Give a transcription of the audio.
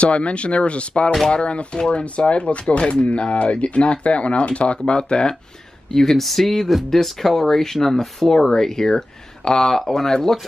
So I mentioned there was a spot of water on the floor inside. Let's go ahead and knock that one out and talk about that. You can see the discoloration on the floor right here. When I looked